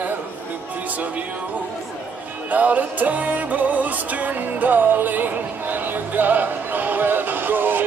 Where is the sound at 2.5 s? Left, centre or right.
Right.